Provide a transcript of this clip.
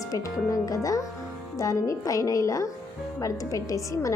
పెట్టుకున్నాం కదా, దానిని పైన ఇలా మడత పెట్టేసి మనం.